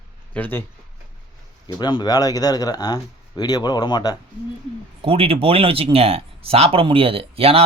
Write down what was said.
எடுத்து எப்படியும் நம்ம வேலை வைக்க தான் இருக்கிறேன். வீடியோ போட விட மாட்டேன். கூட்டிகிட்டு போலின்னு வச்சுக்கோங்க, சாப்பிட முடியாது. ஏன்னா.